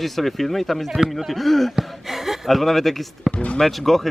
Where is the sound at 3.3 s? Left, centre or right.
Left.